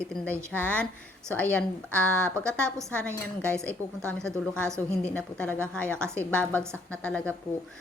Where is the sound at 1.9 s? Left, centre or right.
Centre.